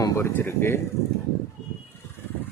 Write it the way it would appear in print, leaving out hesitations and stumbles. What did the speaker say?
பொறிச்சிருக்கு.